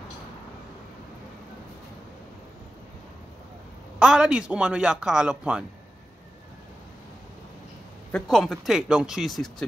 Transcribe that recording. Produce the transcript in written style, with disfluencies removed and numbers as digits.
All a these women weh yuh a call upon fi come fi take down 360